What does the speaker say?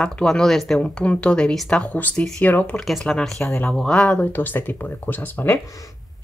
Actuando desde un punto de vista justiciero porque es la energía del abogado y todo este tipo de cosas, ¿vale?